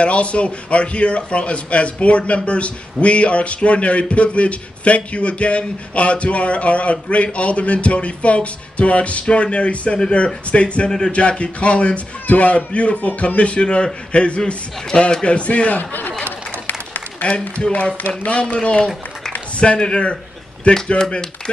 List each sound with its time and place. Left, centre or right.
0.0 s a man's voice: left
15.8 s speech: left
16.6 s applause: left
18.0 s a man's voice: left
21.0 s speech: centre